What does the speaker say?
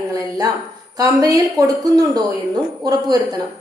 കാര്യങ്ങളെല്ലാം കമ്പനിയിൽ കൊടുക്കുന്നുണ്ടോ എന്നും ഉറപ്പുവരുത്തണം.